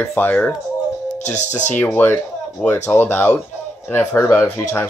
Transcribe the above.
Fire, just to see what it's all about, and I've heard about it a few times.